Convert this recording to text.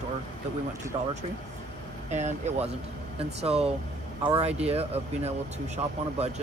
Store that we went to, Dollar Tree, and it wasn't. And so our idea of being able to shop on a budget.